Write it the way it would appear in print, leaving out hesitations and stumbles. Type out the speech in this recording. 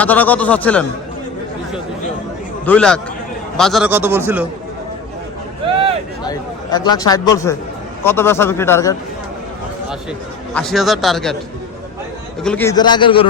সাদাটা কত চাচ্ছিলেন? 2 লাখ। বাজারে কত বলছিল? 1,60,000 বলছে। কত বেচা বিক্রি টার্গেট? 80,000 টার্গেট। এগুলো কি ঈদের আগের গরু?